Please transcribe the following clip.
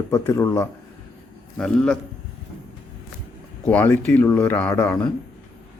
വലുപ്പത്തിലുള്ള നല്ല ക്വാളിറ്റിയിലുള്ള ഒരാടാണ്.